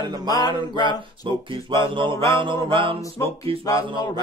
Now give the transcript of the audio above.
In the mine and the ground. Smoke keeps rising all around, all around, and the smoke keeps rising all around.